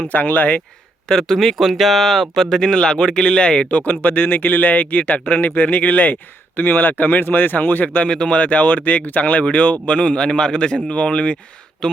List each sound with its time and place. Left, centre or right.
0.1 s speech: left
1.0 s speech: centre
1.4 s speech: centre
2.6 s a man's voice: centre
3.7 s speech: left
8.0 s a man's voice: left
8.4 s a man's voice: left; by 12.0 s centre